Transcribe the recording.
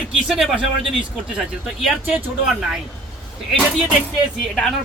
কিচেনে বাসা বাড়ির জন্য ইউজ করতে চাইছিল, তো ইয়ার চেয়ে ছোট আর নাই। তো এটা দিয়ে দেখতে এসেছি, এটা আনার।